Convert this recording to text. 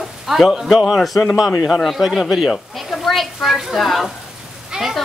Go, go, Hunter. Swim to mommy, Hunter. I'm taking a video. Take a break first, though. Take a